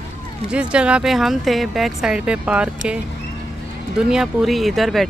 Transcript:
जिस जगह पे हम थे बैक साइड पे पार्क के, दुनिया पूरी इधर बैठी।